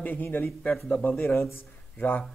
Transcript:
Berrini ali perto da Bandeirantes, já